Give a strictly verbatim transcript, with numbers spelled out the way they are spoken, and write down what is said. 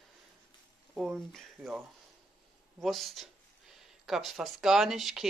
Und ja, Wurst gab's fast gar nicht.